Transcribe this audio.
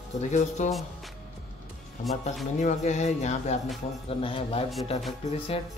तो देखिए दोस्तों, हमारे पास मेन्यू आ गया है। यहाँ पे आपने फ़ोन करना है wipe data factory reset.